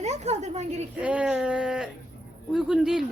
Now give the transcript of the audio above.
Neden kaldırman gerekiyor? Uygun değil.